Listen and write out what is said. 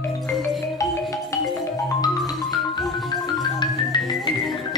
(no speech)